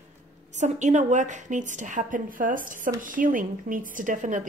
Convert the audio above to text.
Some inner work needs to happen first. Some healing needs to definitely